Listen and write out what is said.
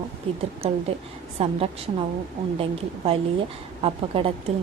പിതൃക്കളുടെ സംരക്ഷണവും ഉണ്ടെങ്കിൽ വലിയ അപകടത്തിൽ.